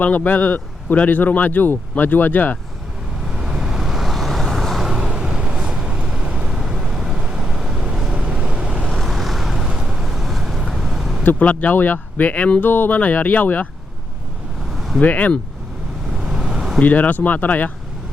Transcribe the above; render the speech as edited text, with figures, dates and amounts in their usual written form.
Ngebel udah disuruh maju, maju aja. Itu plat jauh ya. BM tuh mana ya? Riau ya. BM di daerah Sumatera ya.